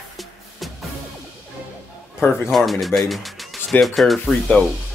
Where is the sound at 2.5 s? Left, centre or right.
Centre.